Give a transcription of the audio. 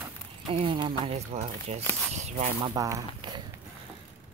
And I might as well just ride my bike.